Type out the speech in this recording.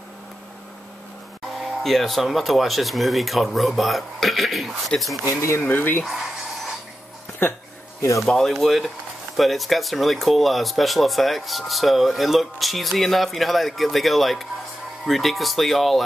Yeah, so I'm about to watch this movie called Robot. It's an Indian movie. You know, Bollywood. But it's got some really cool special effects. So it looked cheesy enough. You know how they go like ridiculously all